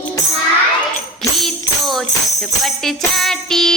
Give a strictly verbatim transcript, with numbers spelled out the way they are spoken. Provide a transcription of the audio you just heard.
ઘી તો ચટપટ ચાટી.